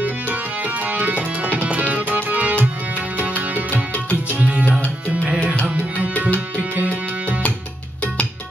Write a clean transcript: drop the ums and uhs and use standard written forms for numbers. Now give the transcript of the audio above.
पिछली रात में हम उठ उठ के।